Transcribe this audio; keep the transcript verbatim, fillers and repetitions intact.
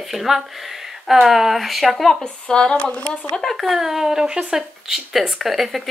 Filmat. Uh, și acum pe seară mă gândeam să văd dacă reușesc să citesc, că efectiv.